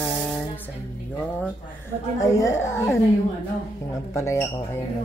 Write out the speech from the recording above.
Sa inyo. Ayan. Yung ampalaya ko, ayan.